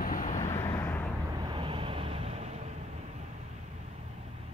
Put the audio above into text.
(no speech)